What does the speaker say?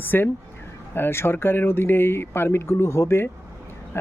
Same সরকারের অধীনে এই পারমিটগুলো হবে।